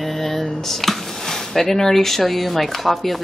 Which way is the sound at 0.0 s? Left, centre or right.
Centre.